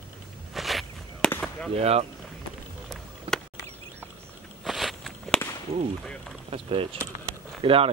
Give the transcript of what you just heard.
Yeah. Ooh, nice pitch. Good outing.